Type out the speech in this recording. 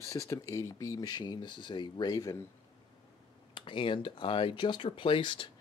System 80B machine. This is a Raven, and I just replaced